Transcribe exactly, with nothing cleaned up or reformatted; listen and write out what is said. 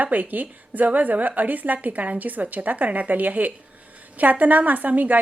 यापैकी जवळजवळ अडीच लाख ठिकाणांची स्वच्छता करण्यात आली आहे. ख्यातनाम आसामी गायक.